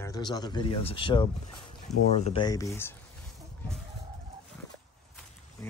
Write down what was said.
There's other videos that show more of the babies.